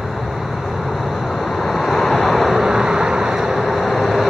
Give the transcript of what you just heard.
(no speech)